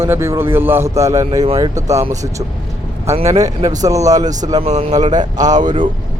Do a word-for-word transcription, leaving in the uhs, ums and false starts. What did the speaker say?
നബി റളിയല്ലാഹു തആല അൻഹയുമായിട്ട് താമസിച്ചു. അങ്ങനെ നബി സല്ലല്ലാഹു അലൈഹി വസല്ലം തങ്ങളുടെ ആ ഒരു